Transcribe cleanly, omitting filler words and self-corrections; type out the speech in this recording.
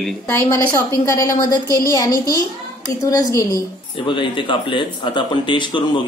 ताई मला शॉपिंग करायला मदत केली आणि ती तिथूनच गेली. हे बघा, इथे कापले आहेत. आता आपण टेस्ट करून बघूया.